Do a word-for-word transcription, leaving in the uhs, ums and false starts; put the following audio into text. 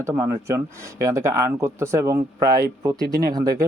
মানুষজন এখান থেকে আর্ন করতেছে এবং প্রায় প্রতিদিন এখান থেকে।